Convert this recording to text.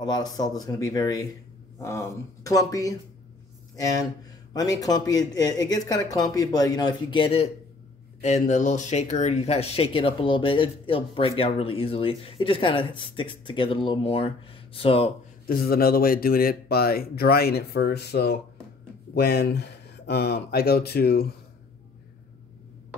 A lot of salt is going to be very clumpy. And I mean clumpy, it gets kind of clumpy, but you know, if you get it in the little shaker and you kind of shake it up a little bit, it'll break down really easily. It just kind of sticks together a little more. So this is another way of doing it by drying it first. So when I go to